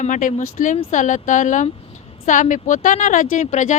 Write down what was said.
માટે મુસ્લિમ સલ્તનત સામે પોતાના રાજ્યની પ્રજા.